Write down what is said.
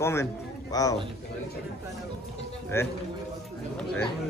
Comen. Wow. Ve. Ve.